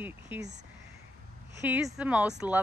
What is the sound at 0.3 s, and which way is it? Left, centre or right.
Speech, centre.